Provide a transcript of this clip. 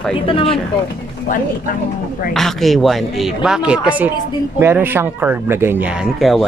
Dito naman po, 1.8 ang price. Okay, 1.8. Bakit? Kasi meron siyang curve na ganyan, kaya.